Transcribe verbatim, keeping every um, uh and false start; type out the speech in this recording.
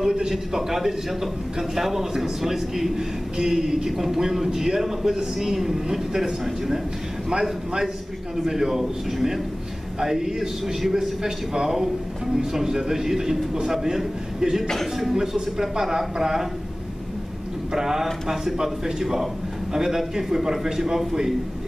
Noite a gente tocava, eles já cantavam as canções que, que, que compunham no dia, era uma coisa assim muito interessante, né? Mas, mas explicando melhor o surgimento, aí surgiu esse festival em São José do Egito, a gente ficou sabendo e a gente começou a se preparar para para participar do festival. Na verdade, quem foi para o festival foi